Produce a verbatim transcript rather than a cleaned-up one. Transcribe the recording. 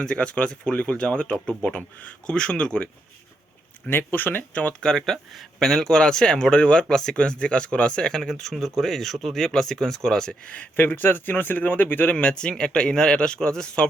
দিয়ে কাজ করা আছে, ফুললি ফুল জামাতে top to bottom খুবই সুন্দর করে। নেক পোর্শনে চমৎকার একটা প্যানেল করা আছে, embroidery work plus sequence দিয়ে কাজ করা আছে। এখানে কিন্তু সুন্দর করে এই যে সুতো দিয়ে প্লাস সিকোয়েন্স করা আছে। ফেব্রিক্সটা চিনন সিল্কের মধ্যে, ভিতরে ম্যাচিং একটা ইনার অ্যাটাচ করা আছে, সফট।